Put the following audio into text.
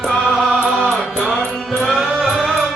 کا ڈنڈ۔